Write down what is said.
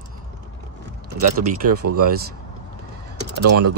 You got to be careful, guys. I don't want the